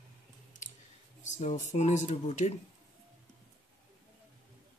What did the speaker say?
So phone is rebooted.